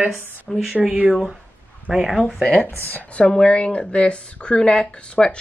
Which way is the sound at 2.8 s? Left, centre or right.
Left.